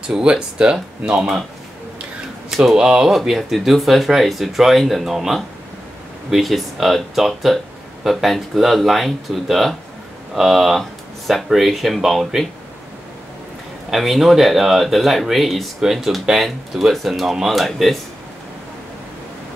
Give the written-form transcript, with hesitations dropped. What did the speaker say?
Towards the normal. So what we have to do first, right, is to draw in the normal, which is a dotted perpendicular line to the separation boundary. And we know that the light ray is going to bend towards the normal like this.